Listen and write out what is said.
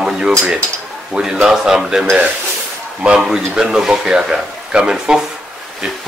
Ndiobène, woni l' ensemble des maires, membre uji Benno Bokk Yakar, kamen foof ɓe.